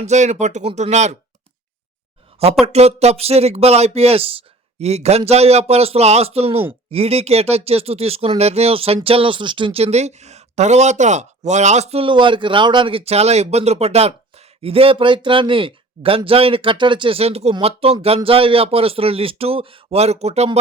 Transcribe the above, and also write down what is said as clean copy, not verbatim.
గంజాయిని పట్టుకుంటున్నారు. అప్పట్లో తఫ్సీర్ ఇక్బాల్ ఐపీఎస్ ఈ గంజాయి వ్యాపారస్తుల ఆస్తులను ఈడీకి అటాచ్ చేస్తూ తీసుకున్న నిర్ణయం సంచలనం సృష్టించింది. తర్వాత వారి ఆస్తులు వారికి రావడానికి చాలా ఇబ్బందులు పడ్డారు. ఇదే ప్రయత్నాన్ని గంజాయిని కట్టడి చేసేందుకు మొత్తం గంజాయి వ్యాపారస్తుల లిస్టు, వారి కుటుంబ.